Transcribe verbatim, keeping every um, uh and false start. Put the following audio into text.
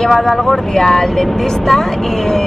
Llevado al Gordi al dentista y